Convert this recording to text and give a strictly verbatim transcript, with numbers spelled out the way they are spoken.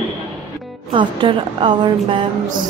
After our ma'am's.